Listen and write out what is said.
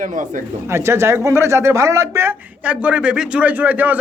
আছে একদম। আচ্ছা, যাই হোক বন্ধুরা, যাদের ভালো লাগবে এক ঘরে বেবি জোড়ায় জোড়ায় দেওয়া।